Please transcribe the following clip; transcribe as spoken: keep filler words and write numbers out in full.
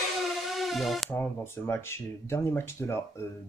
Et enfin, dans ce match, dernier match de la euh,